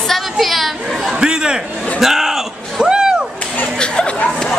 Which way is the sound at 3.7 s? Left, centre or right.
Centre.